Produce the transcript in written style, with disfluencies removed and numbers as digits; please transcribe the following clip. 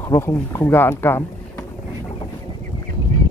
Nó không ra ăn cám.